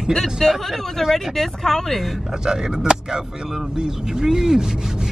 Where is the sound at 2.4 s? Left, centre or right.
Centre.